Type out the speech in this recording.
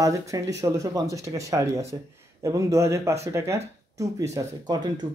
Budget friendly 1650 টাকার শাড়ি আছে এবং 2500 টাকার টু পিস আছে, কটন টু।